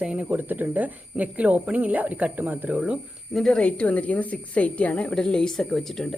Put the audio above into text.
Design കൊടുത്തിട്ടുണ്ട്. നെക്കിൽ opening ഇല്ല, ഒരു കട്ട് മാത്രമേ ഉള്ളൂ. ഇതിന്റെ റേറ്റ് വന്നിരിക്കുന്നത് 680 ആണ്. ഇവിടെ ലേസ് ഒക്കെ വെച്ചിട്ടുണ്ട്.